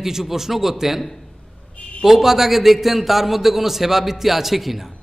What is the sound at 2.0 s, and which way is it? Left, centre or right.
A man's voice, centre.